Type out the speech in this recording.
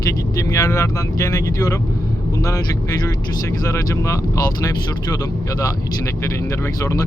Gittiğim yerlerden gene gidiyorum. Bundan önceki Peugeot 308 aracımla altına hep sürtüyordum ya da içindekileri indirmek zorunda.